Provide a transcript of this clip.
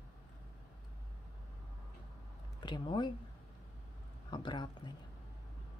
Прямой, обратный.